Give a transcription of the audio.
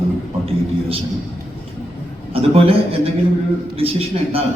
48 ഇയേഴ്സായി. അതുപോലെ എന്തെങ്കിലും ഒരു ഡിസിഷൻ ഉണ്ടാകും.